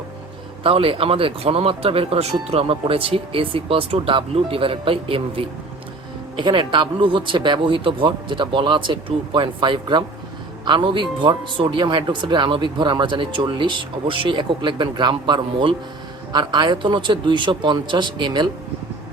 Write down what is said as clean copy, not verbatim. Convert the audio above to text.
তাহলে আমাদের ঘনমাত্রা বের করার সূত্র আমরা পড়েছি S equals to W divided by MV। এখানে ডাব্লু হচ্ছে ব্যবহৃত ভর, যেটা বলা আছে 2.5 গ্রাম। আণবিক ভর, সোডিয়াম হাইড্রোক্সাইডের আণবিক ভর আমরা জানি 40, অবশ্যই একক লিখবেন গ্রাম পার মোল। আর আয়তন হচ্ছে 250 ml।